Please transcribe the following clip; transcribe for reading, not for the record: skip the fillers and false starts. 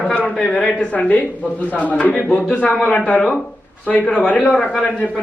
రకాలు ఉంటాయి, వెరైటీస్ అండి. బొద్దు సామాన్లు. ఇవి బొద్దు సామాలు అంటారు. సో ఇక్కడ వరిలో రకాలని చెప్పాను.